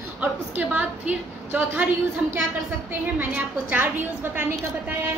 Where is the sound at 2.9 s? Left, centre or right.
Right.